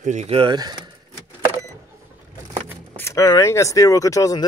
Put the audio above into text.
Pretty good. All right, you got steering wheel controls on